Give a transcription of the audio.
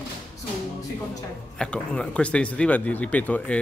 Sui concetti. Ecco, questa iniziativa, ripeto, è